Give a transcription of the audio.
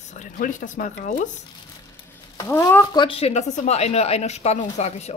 So, dann hole ich das mal raus. Oh Gottchen, das ist immer eine Spannung, sage ich